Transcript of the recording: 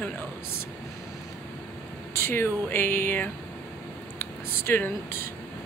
Who knows? To a student.